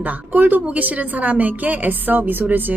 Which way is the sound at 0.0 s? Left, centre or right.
Right.